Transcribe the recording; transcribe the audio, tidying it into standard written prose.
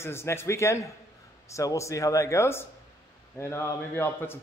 Is next weekend, so we'll see how that goes. And maybe I'll put some